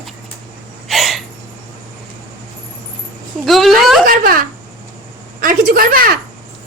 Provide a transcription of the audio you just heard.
গুবলু। আর কি করবা? আর কিছু করবা?